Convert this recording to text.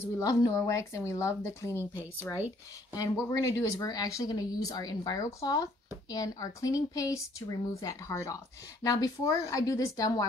We love Norwex and we love the cleaning paste, right? And what we're gonna do is we're actually gonna use our EnviroCloth and our cleaning paste to remove that hard off. Now, before I do this demo, I